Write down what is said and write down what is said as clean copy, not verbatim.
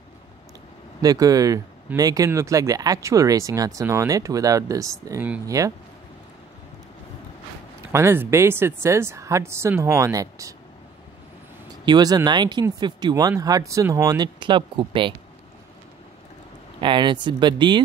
They could make him look like the actual racing Hudson Hornet without this thing here. On his base it says Hudson Hornet. He was a 1951 Hudson Hornet Club Coupe. But these